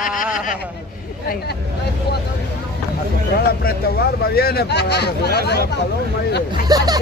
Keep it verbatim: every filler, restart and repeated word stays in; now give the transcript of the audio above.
A comprar la Presto Barba viene para rasurarse la paloma ahí.